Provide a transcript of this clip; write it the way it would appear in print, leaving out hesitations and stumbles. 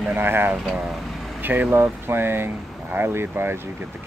And then I have Klove playing. I highly advise you get the